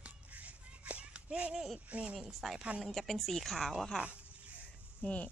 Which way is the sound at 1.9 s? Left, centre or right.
Right.